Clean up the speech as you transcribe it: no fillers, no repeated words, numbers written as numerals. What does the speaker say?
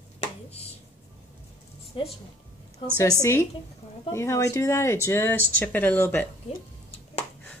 Is this one. So see? See how I do that? I just chip it a little bit. Yep.